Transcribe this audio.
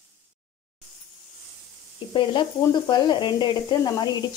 இப்போ இதில் பூண்டு பல் 2 எடுத்து இந்த மாதிரி இடிச்சு.